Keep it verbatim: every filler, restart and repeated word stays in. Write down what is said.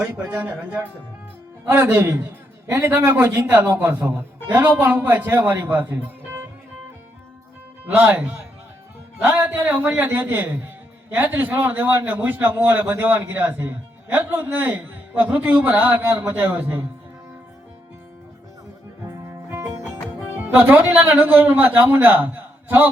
પ્રજાને રંજાડશે. અરે દેવી, એની તમે કોઈ ચિંતા ન કરશો, એનો પણ ઉપાય છે મારી પાસે. લાય લાય, અત્યારે અમરિયા દે તેત્રીસ કરોડ દેવાનને મૂછના મુવાડે બંધેવાન કર્યા છે. એટલું જ નહીં પણ પૃથ્વી ઉપર હાહાકાર મચાવ્યો છે. તો ચોટીલાના ડુંગરમાં ચામુંડા છ.